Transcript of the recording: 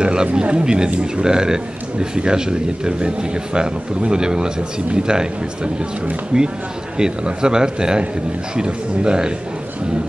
L'abitudine di misurare l'efficacia degli interventi che fanno, perlomeno di avere una sensibilità in questa direzione qui, e dall'altra parte anche di riuscire a fondare i